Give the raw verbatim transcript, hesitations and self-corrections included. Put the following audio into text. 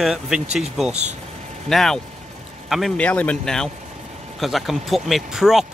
Vintage bus. Now, I'm in my element now because I can put my proper